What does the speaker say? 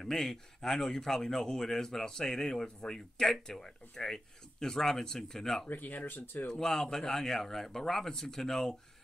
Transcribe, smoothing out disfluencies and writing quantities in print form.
To me, and I know you probably know who it is, but I'll say it anyway before you get to it, okay, is Robinson Cano. Rickey Henderson, too. Well, but yeah, right. But Robinson Cano